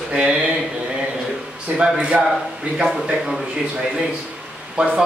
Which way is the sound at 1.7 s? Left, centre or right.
Right.